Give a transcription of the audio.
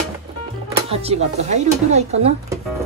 8月入るぐらいかな。